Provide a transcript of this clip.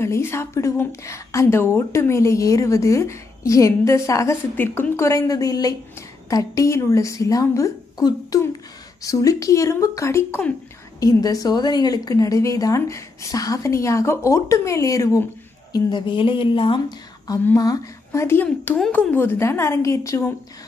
சாப்பிடுவோம். அந்த ஓட்டு மேலே ஏறுவது எந்த சாகசத்திற்கும் குறைந்தது இல்லை. தட்டியில் உள்ள சிலாம்பு குத்தும், சுளுக்கி எறும்பு கடிக்கும். இந்த சோதனைகளுக்கு நடுவேதான் சாதனையாக ஓட்டு மேல் ஏறுவோம். இந்த வேலையெல்லாம் அம்மா மதியம் தூங்கும் போதுதான் அரங்கேற்றுவோம்.